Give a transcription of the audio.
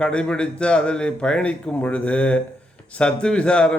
கடைபிடித்து அதில் பயணிக்கும் பொழுது சத்து விசாரம்.